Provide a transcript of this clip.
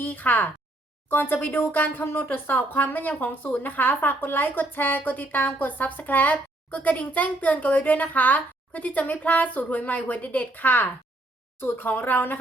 ค่ะ ก่อนจะไปดูการคำนวณตรวจสอบความแม่นยำของสูตรนะคะ ฝากกดไลค์ กดแชร์ กดติดตาม กด Subscribe กดกระดิ่งแจ้งเตือนกันไว้ด้วยนะคะ เพื่อที่จะไม่พลาดสูตรหวยใหม่หวยเด็ดๆค่ะ สูตรของเรานะคะ